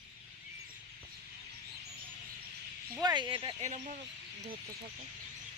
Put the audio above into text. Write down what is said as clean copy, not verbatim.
বুয়াই, এটা এরমভাবে ধরতে থাকো।